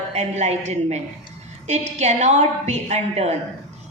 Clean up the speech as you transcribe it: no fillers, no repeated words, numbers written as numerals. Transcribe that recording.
Enlightenment. It cannot be undone.